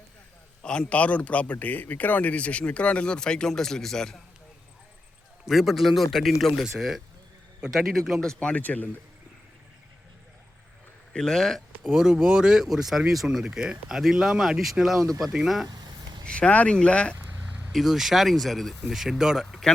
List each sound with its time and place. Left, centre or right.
0.6 s a man's voice: centre
5.5 s a man's voice: centre; by 8.9 s left
11.1 s speech: centre
15.6 s a sound: right
16.2 s a man's voice: centre
17.7 s speech: centre